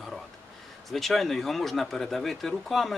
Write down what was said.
Звичайно, його можна передавити руками.